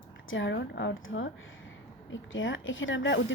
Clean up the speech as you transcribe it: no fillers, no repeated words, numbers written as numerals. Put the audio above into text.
জারণ অর্ধ বিক্রিয়া। এখানে আমরা।